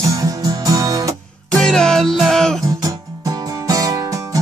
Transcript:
Greater love.